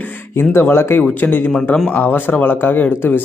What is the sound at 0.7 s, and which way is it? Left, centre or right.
Speech, left.